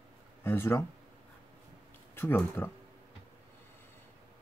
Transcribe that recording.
As랑 to be 어딨더라?